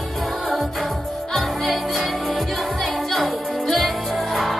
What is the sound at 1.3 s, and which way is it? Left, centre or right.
Music, centre.